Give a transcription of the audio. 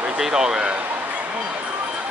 佢幾多嘅。